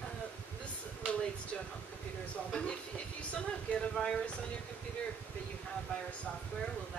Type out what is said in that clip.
This relates to a home computer as well, but if you somehow get a virus on your computer, but you have virus software, will